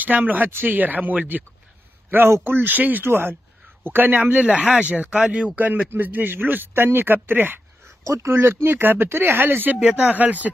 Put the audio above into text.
تعملوا حتى شيء يرحم والديكم، راهو كل شيء توحل. وكان يعمل لها حاجة قال لي وكان ما تمدليش فلوس تنيكها بتريح. قلت له لا تنيكها بتريح على سبية خلصك.